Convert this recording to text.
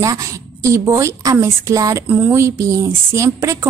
Y voy a mezclar muy bien, siempre con